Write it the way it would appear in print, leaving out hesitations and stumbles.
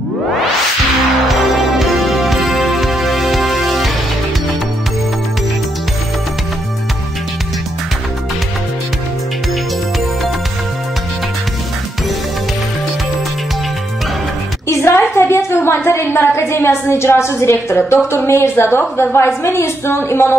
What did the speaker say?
İsrail Təbiət və Humanitar Elmlər Akademiyasının icraçı direktoru Dr. Meir Zadok və Weizmann İnstitutunun.